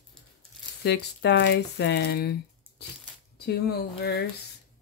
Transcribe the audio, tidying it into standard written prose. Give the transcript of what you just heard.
6 dice and 2 movers.